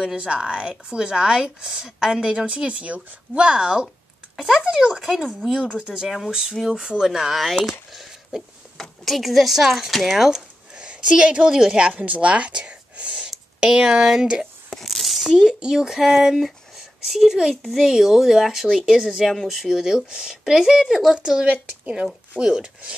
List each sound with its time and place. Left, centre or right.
0.0 s speech: centre
4.4 s speech: centre
6.0 s speech: centre
6.7 s speech: centre
9.0 s speech: centre
10.8 s a woman's voice: centre
12.0 s speech: right
14.7 s a sound: centre
15.3 s speech: centre